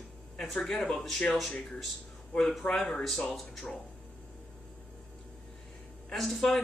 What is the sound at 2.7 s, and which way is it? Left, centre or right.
Speech, centre.